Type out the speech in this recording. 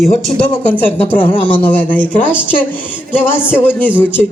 Його чудова концертна програма «Нове найкраще» для вас сьогодні звучить.